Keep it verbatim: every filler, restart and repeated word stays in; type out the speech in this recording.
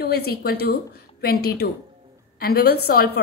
two is equal to twenty-two, and we will solve for.